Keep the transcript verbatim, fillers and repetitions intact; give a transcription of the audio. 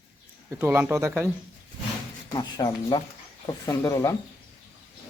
একটু ওলানটাও দেখাই। মাশাআল্লাহ, খুব সুন্দর ওলান।